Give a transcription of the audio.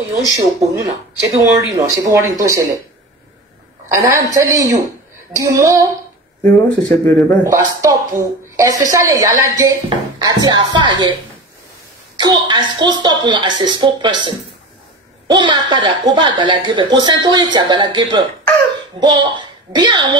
Èèyàn ń ṣe òpònú náà, ṣé bí wọ́n rí náà, ṣé bí wọ́n rí ní tó ṣẹlẹ̀? And I am telling you, the more Irọ́ ṣẹ̀ṣẹ̀ bẹ̀rẹ̀ báyìí. Bá stop, especially Ìyálájé àti àáfàá yẹn, kó stop wọn as a spokesperson, wọ́n máa padà kó bá Àgbàlá Gabriel. Kò sẹ́ni tó yẹ ti Àgbàlá Gabriel, but bí àwọn.